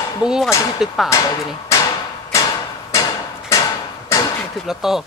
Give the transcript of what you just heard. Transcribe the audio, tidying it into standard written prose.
ບໍ່ຮູ້ວ່າເຂົາຈະຊິຕຶກປາບໍ່ຢູ່ນີ້. ຖືກລະຕອກ.